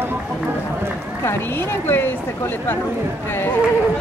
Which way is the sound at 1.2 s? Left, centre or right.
Left.